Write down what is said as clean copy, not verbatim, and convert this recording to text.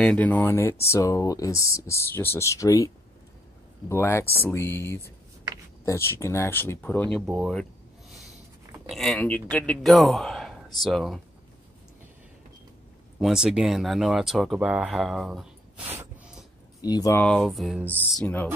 Branding on it, so it's just a straight black sleeve that you can actually put on your board, and you're good to go. So once again, I know I talk about how Evolv is, you know,